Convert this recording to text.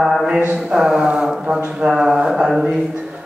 Més doncs, d'erudit.